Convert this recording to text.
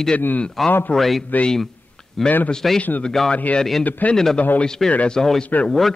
Didn't operate the manifestation of the Godhead independent of the Holy Spirit. As the Holy Spirit worked